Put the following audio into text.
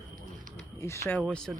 І ще ось.